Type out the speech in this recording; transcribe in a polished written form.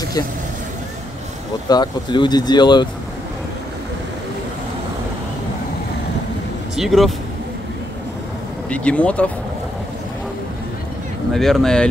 Вот так вот люди делают. Тигров, бегемотов, наверное,